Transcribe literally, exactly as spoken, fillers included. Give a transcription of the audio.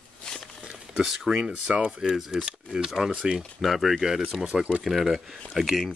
The screen itself is, is, is honestly not very good. It's almost like looking at a, a Game